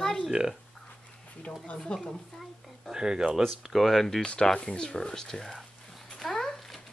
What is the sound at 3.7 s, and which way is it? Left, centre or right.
Speech, centre.